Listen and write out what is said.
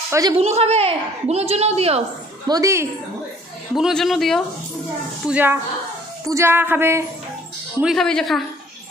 ওই যে বুনু খাবে, বুনুর জন্যও দিও বৌদি, বুনুর জন্য দিও। পূজা পূজা খাবে, মুড়ি খাবে যে খা।